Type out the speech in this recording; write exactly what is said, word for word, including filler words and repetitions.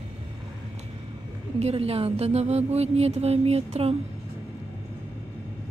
Гирлянда новогодняя два метра.